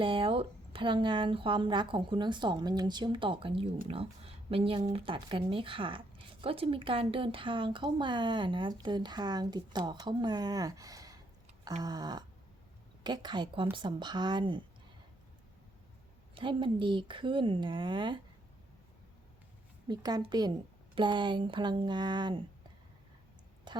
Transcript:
แล้วพลังงานความรักของคุณทั้งสองมันยังเชื่อมต่อกันอยู่เนาะ มันยังตัดกันไม่ขาด ก็จะมีการเดินทางเข้ามานะ เดินทางติดต่อเข้ามา แก้ไขความสัมพันธ์ ให้มันดีขึ้นนะ มีการเปลี่ยนแปลงพลังงาน